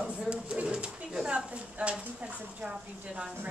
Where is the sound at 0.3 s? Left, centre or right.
Right.